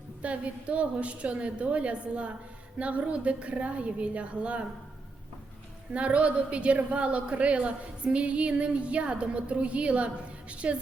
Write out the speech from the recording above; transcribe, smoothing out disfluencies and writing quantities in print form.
Та від того, що недоля зла на груди краєві лягла. Народу підірвало крила, зміїним ядом отруїла, ще.